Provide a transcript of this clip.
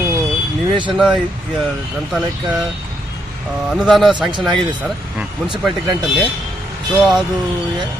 ನಿವೇಶನ ಗ್ರಂಥಾಲಯಕ್ಕೆ ಅನುದಾನ ಸ್ಯಾಂಕ್ಷನ್ ಆಗಿದೆ sir municipality grant ಅಲ್ಲಿ. ಸೊ ಅದು.